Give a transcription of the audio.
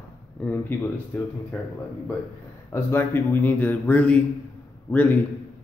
And then people that still think terrible of you. But us black people, we need to really, really